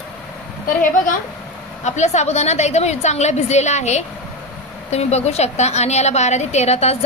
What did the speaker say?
तर हे बघा, आपला साबुदाणा आता एकदम चांगला भिजलेला आहे, तुम्ही बघू शकता. आणि याला 12 ते 13 तास.